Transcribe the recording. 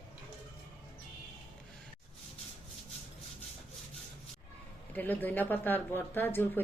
এটা হলো ধনিয়া পাতার ভর্তা, জলপাই।